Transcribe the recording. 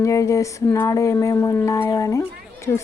Enjoy చేస్తున్నాడు ఏమేమి ఉన్నాయో అని.